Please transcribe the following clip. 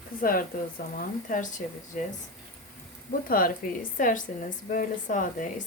Kızardığı zaman ters çevireceğiz. Bu tarifi isterseniz böyle sade,